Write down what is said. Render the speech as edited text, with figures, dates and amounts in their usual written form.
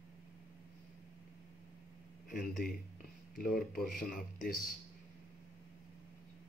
In the lower portion of this.